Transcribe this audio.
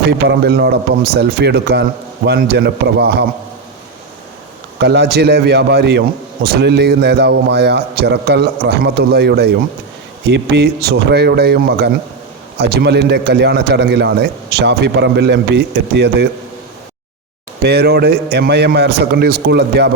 പറമ്പിലിനോടൊപ്പം സെൽഫിയെടുക്കാൻ വൻ ജനപ്രവാഹം. കല്ലാച്ചിയിലെ വ്യാപാരിയും മുസ്ലിം ലീഗ് നേതാവുമായ ചിറക്കൽ റഹ്മത്തുള്ളയുടെയും EP സുഹ്റയുടെയും മകൻ അജ്മലിന്റെ കല്യാണ ചടങ്ങിലാണ് ഷാഫി പറമ്പിൽ MP എത്തിയത്. പേരോട് MIM higher secondary school അധ്യാപകൻ.